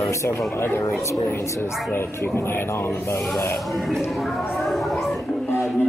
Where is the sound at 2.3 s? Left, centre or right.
Left.